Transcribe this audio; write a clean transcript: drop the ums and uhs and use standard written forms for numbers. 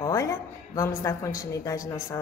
Olha, vamos dar continuidade à nossa